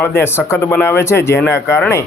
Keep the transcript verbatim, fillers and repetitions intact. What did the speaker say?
વાળને સખત બનાવે છે, જેના કારણે.